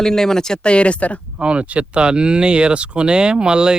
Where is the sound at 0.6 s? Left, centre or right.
Left.